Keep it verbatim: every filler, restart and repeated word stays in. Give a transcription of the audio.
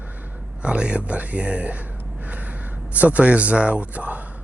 Ale jednak nie. Co to jest za auto?